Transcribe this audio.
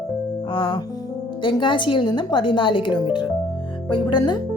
തെങ്കാശിയിൽ നിന്നും 14 കിലോമീറ്റർ. അപ്പോൾ ഇവിടെ നിന്ന്